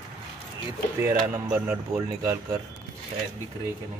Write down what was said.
ये 13 number nut bolt निकाल कर शायद दिख रही कि नहीं।